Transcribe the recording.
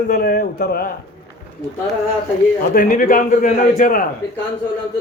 झालंय उतारा. उतारा हा आता हे आता ह्यांनी बी काम करते, यांना विचारा. ते काम चालू आमचं.